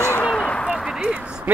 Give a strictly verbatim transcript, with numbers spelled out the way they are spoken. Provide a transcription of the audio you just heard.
I don't even know where the fuck it is.